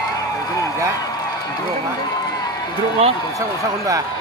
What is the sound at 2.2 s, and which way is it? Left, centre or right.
Run, left.